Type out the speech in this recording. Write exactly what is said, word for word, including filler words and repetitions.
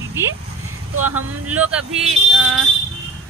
दीदी। तो हम लोग अभी आ,